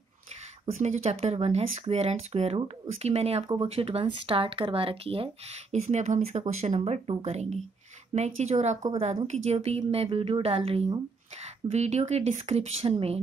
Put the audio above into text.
उसमें जो चैप्टर 1 है square and square root, उसकी मैंने आपको वर्कशीट 1 स्टार्ट करवा रखी है। इसमें अब हम इसका क्वेश्चन नंबर 2 करेंगे। मैं एक चीज़ और आपको बता दूं कि जो भी मैं वीडियो डाल रही हूँ, वीडियो के डिस्क्रिप्शन में।